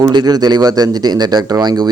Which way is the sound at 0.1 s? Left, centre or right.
Right.